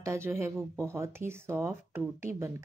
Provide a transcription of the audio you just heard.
आटा जो है वो बहुत ही सॉफ्ट रोटी बन।